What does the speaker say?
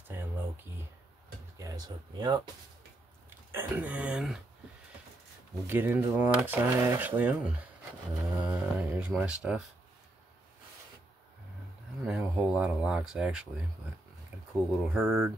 TanLoqi. These guys hooked me up. And then we'll get into the locks I actually own. Here's my stuff. I don't have a whole lot of locks actually, but I got a cool little herd.